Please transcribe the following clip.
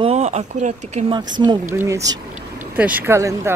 Bo akurat TK Maxx mógłby mieć też kalendarz.